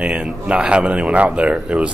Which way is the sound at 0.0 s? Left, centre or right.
Centre.